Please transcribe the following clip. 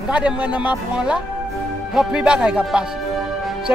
M gade m wè nan mapou an la, gen anpil bagay k ap pase. Se.